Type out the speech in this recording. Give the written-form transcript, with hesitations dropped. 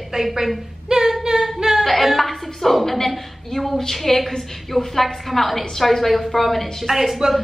They bring na na na, a massive song, and then you all cheer because your flags come out and it shows where you're from, and it's just and it's